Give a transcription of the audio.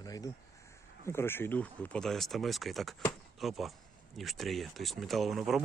Найду. Ну, короче, йду, випадає стамеска і так, опа, і встряє. Тобто метал воно.